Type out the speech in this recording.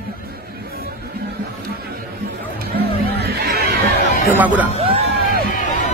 Maguda.